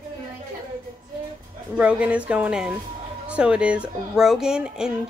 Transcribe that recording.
Rogan is going in. So it is Rogan and